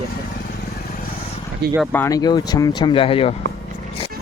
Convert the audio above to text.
બાકી જો પાણી કેવું છમછમ જાય જો.